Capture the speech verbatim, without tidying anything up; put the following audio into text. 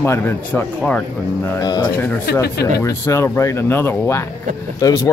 Might have been Chuck Clark when uh, got the interception. We were celebrating another whack. It was.